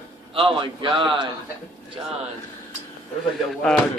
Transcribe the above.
Oh my God, John. What if I go?